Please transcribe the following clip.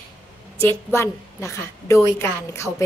7 วันนะคะ โดยการเข้าไป